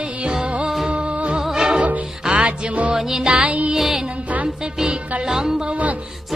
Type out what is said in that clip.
아주머니 나이에는 밤새 빛깔 넘버원.